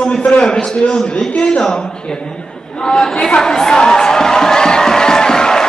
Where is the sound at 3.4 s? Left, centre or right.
Centre.